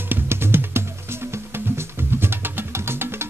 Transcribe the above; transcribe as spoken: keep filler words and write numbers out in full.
(no speech)